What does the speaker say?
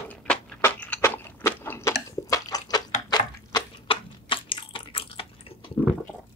(no speech)